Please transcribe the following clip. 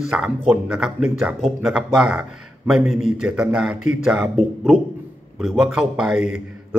3 คนนะครับเนื่องจากพบนะครับว่าไม่มีเจตนาที่จะบุกรุกหรือว่าเข้าไป